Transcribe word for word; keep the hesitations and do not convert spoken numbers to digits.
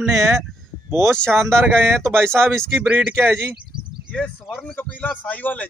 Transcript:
है, बहुत शानदार गाय है। तो भाई साहब इसकी ब्रीड क्या है जी? ये स्वर्ण कपिला साहिवाल है।